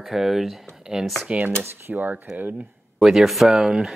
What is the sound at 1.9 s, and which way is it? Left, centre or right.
Speech, right.